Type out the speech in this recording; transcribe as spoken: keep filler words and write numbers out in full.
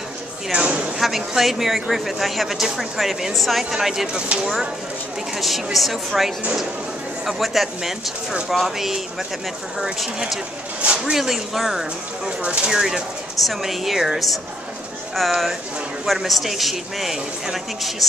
You know, having played Mary Griffith, I have a different kind of insight than I did before, because she was so frightened of what that meant for Bobby, what that meant for her, and she had to really learn over a period of so many years uh, what a mistake she'd made. And I think she